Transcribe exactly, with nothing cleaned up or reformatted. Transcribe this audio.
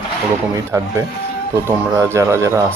ওরকমই থাকবে। তো তোমরা যারা যারা।